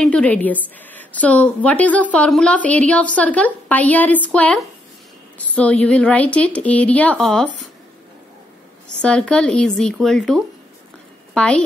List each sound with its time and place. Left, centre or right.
0.0 s a woman's voice: centre
9.0 s a woman's voice: centre